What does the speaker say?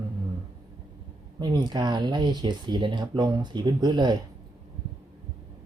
ไม่มีการไล่เฉดสีเลยนะครับ ลงสีพื้นๆเลย